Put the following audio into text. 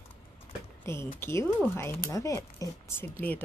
Thank you. I love it. It's a glitter.